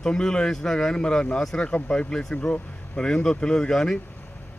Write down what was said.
9లో వేసినా కానీ మరి ఆ నాసిరకం పైపులు వేసిండ్రో మరి ఏందో తెలియదు కానీ.